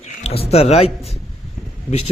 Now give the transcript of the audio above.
আস্তা রাইত বৃষ্টি।